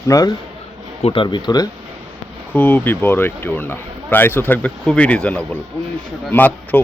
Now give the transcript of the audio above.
আপনার কোটার ভিতরে খুবই বড় একটি ওড়না, প্রাইসও থাকবে খুবই রিজনেবল, মাত্র।